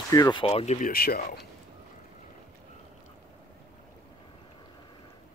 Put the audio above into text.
Beautiful. I'll give you a show.